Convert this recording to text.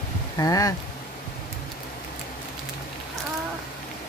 হ্যাঁ।